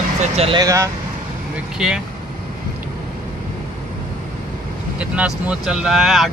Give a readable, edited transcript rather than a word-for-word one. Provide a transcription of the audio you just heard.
से चलेगा। देखिए कितना स्मूथ चल रहा है।